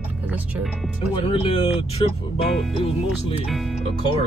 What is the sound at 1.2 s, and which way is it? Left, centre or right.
Speech, centre.